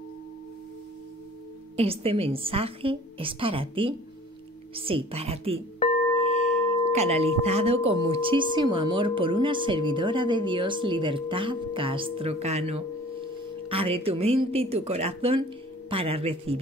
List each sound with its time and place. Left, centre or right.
1.8 s speech: centre
6.9 s speech: centre